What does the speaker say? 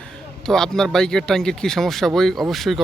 তো আপনার বাইকের ট্যাঙ্কির কী সমস্যা বই অবশ্যই।